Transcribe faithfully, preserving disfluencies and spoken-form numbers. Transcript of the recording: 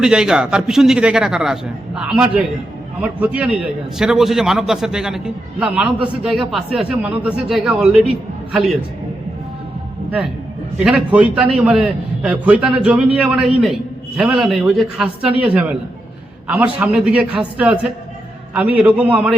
জায়গা, তার পিছন দিকে জায়গাটা কারা আছে? আমার জায়গা, আমার খতিয়ানি জায়গা আছে। সেটা বলছে যে মানব দাসের জায়গা নাকি? না, মানব দাসের জায়গা পাশে আছে, মানব দাসের জায়গা অলরেডি খালি আছে। হ্যাঁ, এখানে খৈতানি মানে আহ, খৈতানের জমি নিয়ে মানে ই নেই, ঝামেলা নেই, ওই যে খাসটা নিয়ে ঝামেলা। আমার সামনের দিকে খাসটা আছে, আমি এরকমও আমার।